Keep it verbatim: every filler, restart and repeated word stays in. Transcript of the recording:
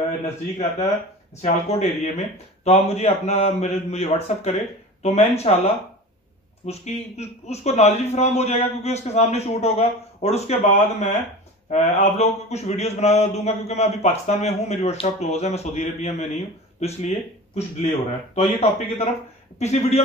नज़दीक रहता है सियालकोट एरिया में, तो आप मुझे अपना मेरे मुझे व्हाट्सअप करें, तो मैं इंशाल्लाह उसकी उसको नॉलेज भी फराहम हो जाएगा क्योंकि उसके सामने शूट होगा। और उसके बाद मैं आप लोगों को कुछ वीडियोस बना दूंगा, क्योंकि मैं अभी पाकिस्तान में हूँ, मेरी वर्कशॉप क्लोज है, मैं सऊदी अरेबिया में नहीं हूँ, तो इसलिए कुछ डिले हो रहा है। तो ये टॉपिक की तरफ पिछली वीडियो।